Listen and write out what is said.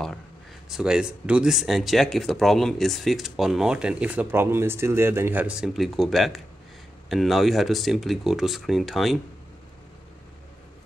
So guys, do this and check if the problem is fixed or not, and if the problem is still there, then you have to simply go back, and now you have to simply go to screen time.